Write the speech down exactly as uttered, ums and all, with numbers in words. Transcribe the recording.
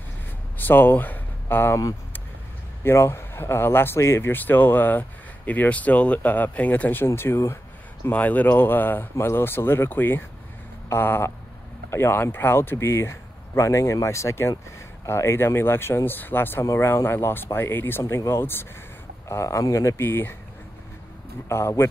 So, um, you know, uh, lastly, if you're still uh, if you're still uh, paying attention to my little uh, my little soliloquy, uh, you know, I'm proud to be running in my second uh, A D E M elections. Last time around, I lost by eighty something votes. Uh, I'm gonna be uh, whipping.